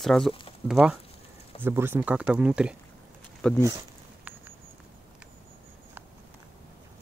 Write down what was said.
Сразу два забросим как-то внутрь, под низ.